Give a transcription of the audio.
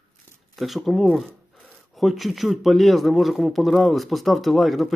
Так що кому хоть чуть-чуть полезно, може, кому понравилось, поставте лайк, напишіть.